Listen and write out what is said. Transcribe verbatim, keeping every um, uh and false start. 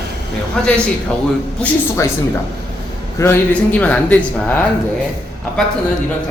네, 화재 시 벽을 부실 수가 있습니다. 그런 일이 생기면 안 되지만, 네, 아파트는 이런.